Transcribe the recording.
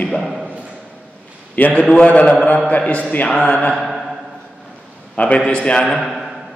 Yang kedua dalam rangka isti'anah. Apa itu isti'anah?